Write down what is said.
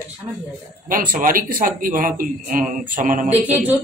में भेजा जा रहा है। मैम, सवारी के साथ भी वहाँ कोई सामान? देखिए, जो।